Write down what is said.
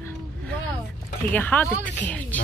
Тэгээ хоол идэх гэж явж.